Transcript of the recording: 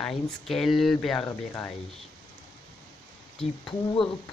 1 gelber Bereich. Die